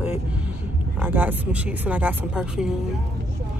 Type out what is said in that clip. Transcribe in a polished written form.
But I got some sheets and I got some perfume.